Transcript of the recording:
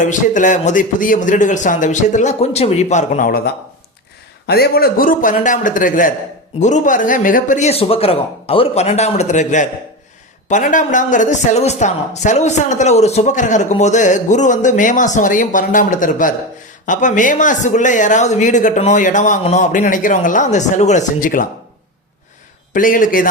விஷயத்தில் புதிய முதலீடுகள் சார்ந்த விஷயத்துலலாம் கொஞ்சம் விழிப்பாக இருக்கணும், அவ்வளோதான். அதே போல் குரு 12ஆம் இடத்துல இருக்கிறார். குரு பாருங்க, மிகப்பெரிய சுபக்கிரகம். அவர் 12ஆம் இடத்துல இருக்கிறார். 12ஆம் இடங்கிறது செலவு ஸ்தானம். செலவு ஸ்தானத்தில் ஒரு சுபக்கிரகம் இருக்கும்போது குரு வந்து மே மாதம் வரையும் 12ஆம் இடத்துல இருப்பார். அப்போ மே மாதத்துக்குள்ளே யாராவது வீடு கட்டணும், இடம் வாங்கணும் அப்படின்னு நினைக்கிறவங்கெல்லாம் அந்த செலவுகளை செஞ்சுக்கலாம். பிள்ளைகளுக்கு.